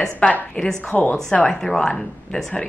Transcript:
But it is cold, so I threw on this hoodie.